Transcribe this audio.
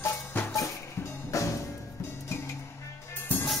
(no speech)